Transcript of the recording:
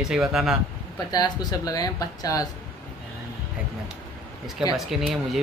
सही बताना। 50 पुशअप लगाए हैं, 50। फेंक मत, इसके बस के नहीं है मुझे।